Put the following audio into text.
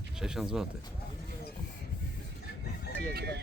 60 zł.